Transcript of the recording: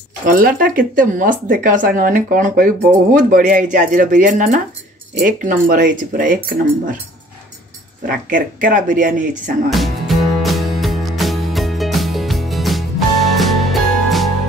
କଲରଟା କେତେ ମସ୍ତ ଦେଖା ସାଙ୍ଗମାନେ, କ'ଣ କହିବି, ବହୁତ ବଢ଼ିଆ ହେଇଛି ଆଜିର ବିରିୟାନୀ। ନା ଏକ ନମ୍ବର ହେଇଛି, ପୁରା ଏକ ନମ୍ବର, ପୁରା କେରକେରା ବିରିୟାନୀ ହେଇଛି ସାଙ୍ଗମାନେ।